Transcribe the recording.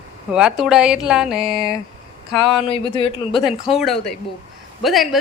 વાતુડા એટલા ને ખાવાનું એ બધું એટલું ને બધાને ખવડાવતા બહુ બધાને.